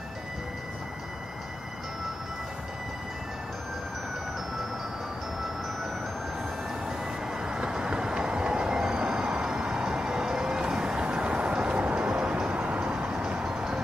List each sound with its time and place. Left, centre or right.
6.9 s vehicle: centre; by 12.9 s right
13.4 s music: centre